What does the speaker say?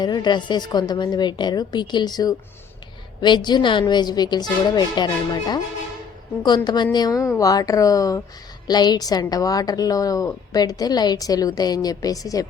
Dresses కొంతమంది పెట్టారు. Pickles, veg non veg pickles కూడా పెట్టారనమాట. ఇంకొంతమంది ఏమో వాటర్ లైట్స్ అంట, వాటర్లో పెడితే లైట్స్ వెలుగుతాయని చెప్పేసి.